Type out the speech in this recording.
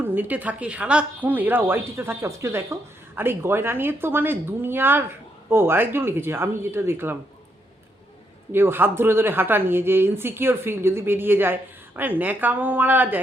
নেটে থাকে সারাক্ষণ, এরা ওয়াইটিতে থাকে, অথচ দেখো। আর এই গয়না নিয়ে তো মানে দুনিয়ার, ও আরেকজন লিখেছে, আমি যেটা দেখলাম যে ও হাত ধরে ধরে হাঁটা নিয়ে যে ইনসিকিওর ফিল যদি বেরিয়ে যায়, মানে ন্যাকামো মারা।